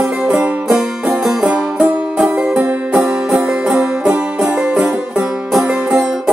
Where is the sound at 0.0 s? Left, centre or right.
Centre.